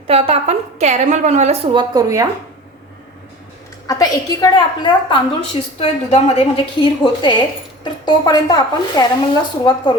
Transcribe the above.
तर आता आपण कॅरमल बनवायला सुरुवात करूया. आता एकीकडे आपला तांदूळ शिजतोय दुधामध्ये, म्हणजे खीर होते, तर तोपर्यंत आपण कॅरमलला सुरुवात करूया.